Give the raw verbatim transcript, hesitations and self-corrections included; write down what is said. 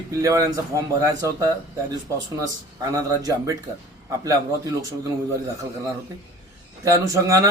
पिल्लेवार यांचा फॉर्म भरायचा होता, त्या दिवसापासूनच आनंदराजजी आंबेडकर आपल्या अमरावती लोकसभेतून उमेदवारी दाखल करणार होते. त्या अनुषंगानं.